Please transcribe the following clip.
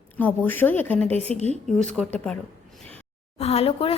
অবশ্যই এখানে দেশি ঘি ইউজ করতে পারো। ভালো করে।